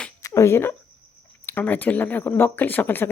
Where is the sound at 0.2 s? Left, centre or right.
Left.